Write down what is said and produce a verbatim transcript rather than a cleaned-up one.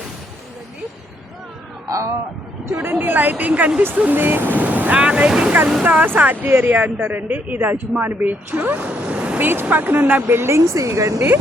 ఇదిగోండి. ఆ, చూడండి, లైటింగ్ కనిపిస్తుంది. ఆ లైటింగ్ అంతా సార్జీ ఏరియా అంటారండి. ఇది అజ్మాన్ బీచ్. బీచ్ పక్కన ఉన్న బిల్డింగ్స్ ఇగండి.